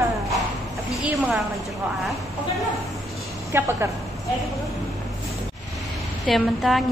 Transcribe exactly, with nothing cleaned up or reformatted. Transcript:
Abi i mengang nang jero ah. Kya pakar. Te mentang.